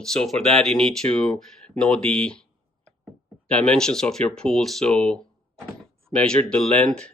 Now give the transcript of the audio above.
So for that, you need to know the dimensions of your pool. So measure the length.